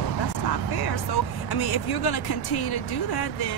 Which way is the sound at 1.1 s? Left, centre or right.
Left.